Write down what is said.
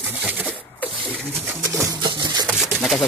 Naka sa.